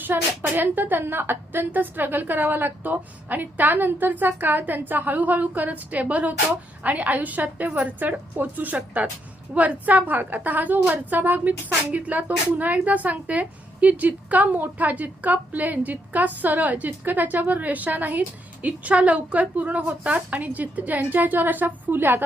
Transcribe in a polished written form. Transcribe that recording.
आयुष्यापर्यंत त्यांना अत्यंत स्ट्रगल करावा लागतो आणि त्यानंतरचा काळ त्यांचा हळूहळू करत स्टेबल होतो आणि आयुष्यात ते वरचढ पोचू शकतात. वरचा भाग, आता हा जो वरचा भाग मी सांगितला तो पुन्हा एकदा सांगते की जितका मोठा, जितका प्लेन, जितका सरळ, जितकं त्याच्यावर रेषा नाहीत, इच्छा लवकर पूर्ण होतात. आणि ज्यांच्या ह्याच्यावर अशा फुल्या आता.